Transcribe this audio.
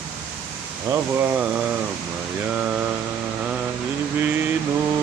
אברהם היה אבינו.